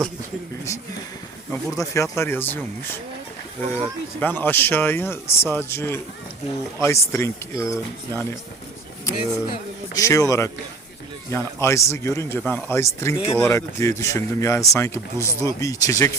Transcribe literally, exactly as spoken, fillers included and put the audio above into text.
Burada fiyatlar yazıyormuş. Ee, ben aşağıyı sadece bu ice drink e, yani e, şey olarak, yani ice'ı görünce ben ice drink olarak diye düşündüm. Yani sanki buzlu bir içecek.